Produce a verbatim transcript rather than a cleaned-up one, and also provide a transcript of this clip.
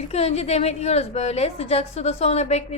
İlk önce demetliyoruz böyle. Sıcak suda, sonra bekle.